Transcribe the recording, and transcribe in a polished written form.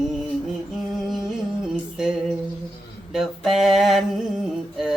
ซื่อเด้อแฟนเอ